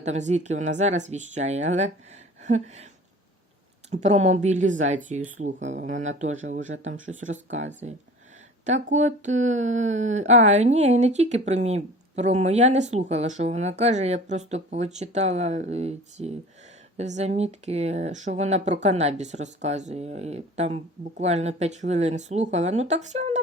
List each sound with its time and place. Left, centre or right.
0.0 s speech: right
2.4 s a sound: right
3.8 s speech: right